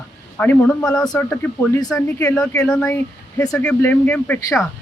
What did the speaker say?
आणि म्हणून मला असं वाटतं की पोलिसांनी केलं केलं नाही हे सगळे ब्लेम गेमपेक्षा.